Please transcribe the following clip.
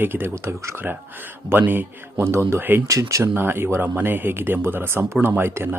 ಹೇಗಿದೆ ಗೊತ್ತಾ ವೀಕ್ಷಕರೇ? ಬನ್ನಿ, ಒಂದೊಂದು ಹೆಂಚಿಂಚನ್ನ ಇವರ ಮನೆ ಹೇಗಿದೆ ಎಂಬುದರ ಸಂಪೂರ್ಣ ಮಾಹಿತಿಯನ್ನು.